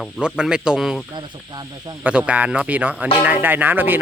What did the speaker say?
รถมันไม่ตรง ได้ประสบการณ์ไปช่าง ประสบการณ์เนาะพี่เนาะอันนี้ได้น้ำแล้วพี่